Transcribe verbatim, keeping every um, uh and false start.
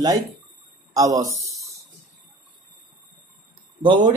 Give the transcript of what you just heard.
Like ours. Bogodi.